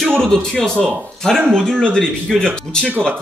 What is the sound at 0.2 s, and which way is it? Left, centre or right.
Speech, centre.